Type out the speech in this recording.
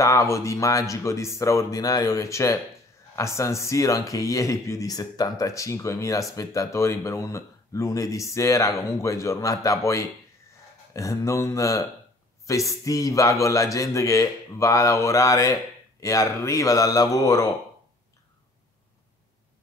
Di magico, di straordinario che c'è a San Siro. Anche ieri più di 75.000 spettatori per un lunedì sera, comunque giornata poi non festiva, con la gente che va a lavorare e arriva dal lavoro.